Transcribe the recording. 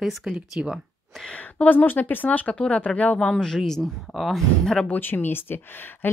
Из коллектива. Ну, возможно, персонаж, который отравлял вам жизнь на рабочем месте.